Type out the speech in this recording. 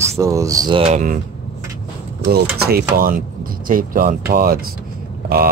Those little taped on pods.